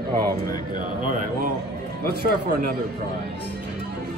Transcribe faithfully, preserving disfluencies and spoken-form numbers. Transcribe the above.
Oh my god. All right, well, let's try for another prize.